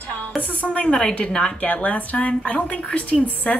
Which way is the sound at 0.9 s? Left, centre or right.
Centre.